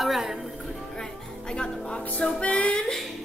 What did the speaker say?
Alright, I'm recording. Alright, I got the box open.